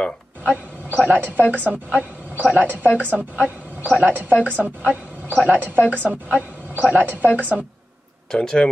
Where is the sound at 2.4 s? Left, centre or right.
Right.